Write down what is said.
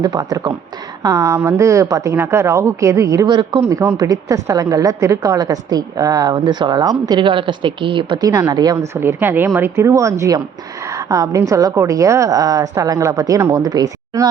பார்த்துருக்கோம். வந்து பார்த்திங்கனாக்கா ராகு கேது இருவருக்கும் மிகவும் பிடித்த ஸ்தலங்களில் திருக்காளகஸ்தி வந்து சொல்லலாம். திருக்காளகஸ்திக்கு பற்றி நான் நிறையா வந்து சொல்லியிருக்கேன். அதே மாதிரி திருவாஞ்சியம் அப்படின்னு சொல்லக்கூடிய ஸ்தலங்களை பற்றியும் நம்ம வந்து பேசி.